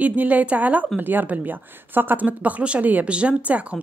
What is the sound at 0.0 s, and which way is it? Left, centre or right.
Speech, right.